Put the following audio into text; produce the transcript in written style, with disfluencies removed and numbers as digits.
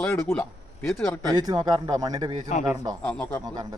എടുക്കൂല. pH correct. pH നോക്കാറുണ്ടോ? മണ്ണിന്റെ pH നോക്കാറുണ്ടോ? ആ, നോക്കാറുണ്ട്. നോക്കാറുണ്ട്.